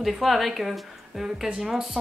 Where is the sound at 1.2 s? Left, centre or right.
Centre.